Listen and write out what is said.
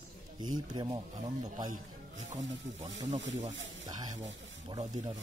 ଏହି ପ୍ରେମ ଆନନ୍ଦ ପାଇ ଏକ ଅନ୍ୟକୁ ବଣ୍ଟନ କରିବା, ତାହା ହେବ ବଡ଼ ଦିନର।